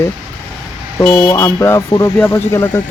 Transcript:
তো আমরা পূরবী আবাসিক এলাকা।